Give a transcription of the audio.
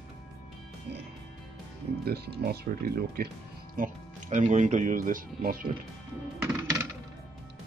This MOSFET is okay. No, I am going to use this MOSFET.